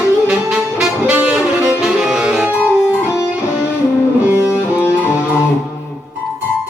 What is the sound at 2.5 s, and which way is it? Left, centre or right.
Music, left.